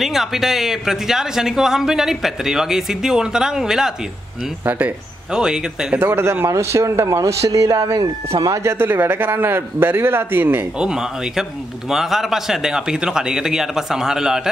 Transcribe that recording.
අපිට ඒ ප්‍රතිචාර ක්ෂණිකව හම්බ වෙන්නේ අනිත් පැත්තට. ඒ වගේ සිද්ධි ඕන තරම් වෙලා තියෙනවා. රටේ. ඔව්, ඒකත්. එතකොට දැන් මිනිස්සුන්ට මනුෂ්‍ය ලීලාවෙන් සමාජය ඇතුලේ වැඩ කරන්න බැරි වෙලා තියෙන්නේ ඇයි? ඔව්, ඒක පුදුමාකාර ප්‍රශ්නයක්. දැන් අපි හිතන කඩේකට ගියාට පස්සේ සමහර වෙලාවට.